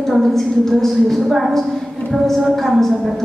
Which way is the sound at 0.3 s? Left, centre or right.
Centre.